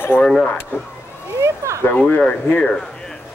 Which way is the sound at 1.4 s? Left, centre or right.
Right.